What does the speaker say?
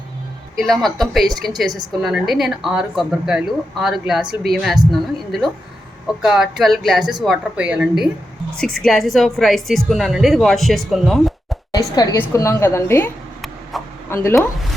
ఇలా మొత్తం పేస్ట్ కింద చేసేసుకున్నానండి. నేను 6 కొబ్బరికాయలు, 6 గ్లాసులు బియ్యం వేస్తున్నాను. ఇందులో ఒక 12 glasses water పోయాలండి. 6 glasses of rice తీసుకున్నానండి. ఇది వాష్ చేసుకుందాం. రైస్ కడిగేసుకున్నాం కదండి, అందులో.